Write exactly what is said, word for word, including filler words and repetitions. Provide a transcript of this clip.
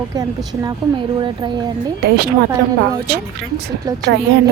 Okay అనిపించింది నాకు. మీరు కూడా ట్రై చేయండి. టేస్ట్ మాత్రం బాగా వచ్చింది ఫ్రెండ్స్. ఇట్లా ట్రై చేయండి.